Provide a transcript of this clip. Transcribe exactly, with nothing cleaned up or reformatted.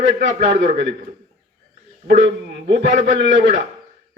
పెట్టినా ప్లాట్ దొరకదు. ఇప్పుడు ఇప్పుడు భూపాలపల్లిలో కూడా.